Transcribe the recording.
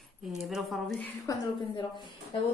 E ve lo farò vedere quando lo prenderò. L'avevo